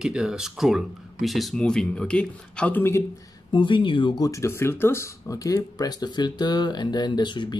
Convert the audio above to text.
It a scroll which is moving. Okay, how to make it moving? You go to the filters, okay, press the filter, and then there should be